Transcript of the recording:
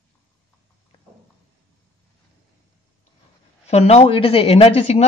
So now it is a energy signal.